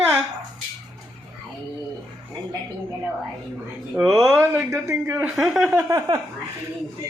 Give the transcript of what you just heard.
Ay, nagdating dalawa ay mga Oh, nagdating ka na. Mga sininsi.